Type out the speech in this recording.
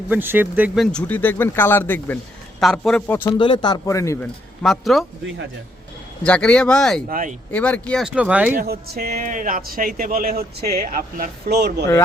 দেখবেন, শেপ দেখবেন, ঝুটি দেখবেন, কালার দেখবেন, তারপরে পছন্দ হলে তারপরে নেবেন। মাত্র 2000। জাকারিয়া ভাই, ভাই এবার কি আসলো ভাই? এটা হচ্ছে রাজশাহীতে বলে হচ্ছে আপনার ফ্লোর বলে।